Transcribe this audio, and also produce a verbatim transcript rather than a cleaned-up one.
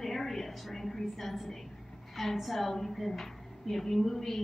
Areas for increased density. And so you can, you know, be moving.